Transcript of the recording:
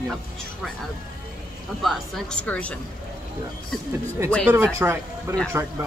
A bus, an excursion. Yeah. It's a bit of a trek, but.